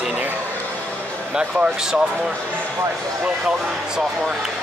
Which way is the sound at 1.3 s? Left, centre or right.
Centre.